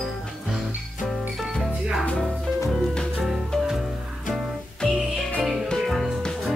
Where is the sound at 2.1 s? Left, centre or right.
Centre.